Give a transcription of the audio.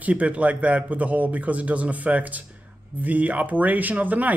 Keep it like that with the hole because it doesn't affect the operation of the knife.